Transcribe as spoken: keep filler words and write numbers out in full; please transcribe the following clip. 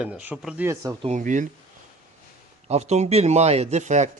Що продається автомобіль. Автомобіль має дефект.